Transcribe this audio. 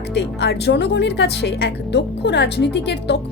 আর জনগণের কাছে এক দক্ষ রাজনীতিকের।